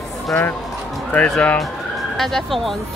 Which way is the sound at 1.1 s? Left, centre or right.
Centre.